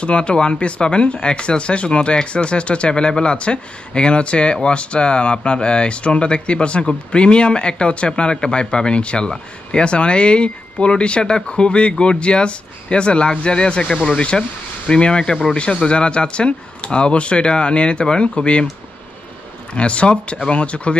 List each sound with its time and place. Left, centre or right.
0.0 s speech: left
19.7 s speech: left